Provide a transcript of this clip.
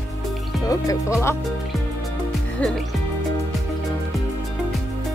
Oh, don't fall off.